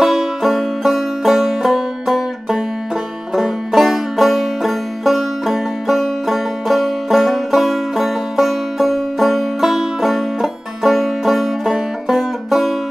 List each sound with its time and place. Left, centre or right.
0.0 s music: centre